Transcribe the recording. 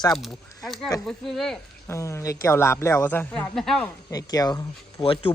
ชาบู ไอ้แก้วบ่ซื้อเลย ยายแก้วหลาบแล้วว่าซะ หลับแล้ว ยายแก้วผัวจุ่ม